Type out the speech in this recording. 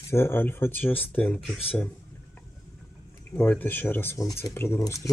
Це альфа-частинки все. Давайте ще раз вам це продемонструю.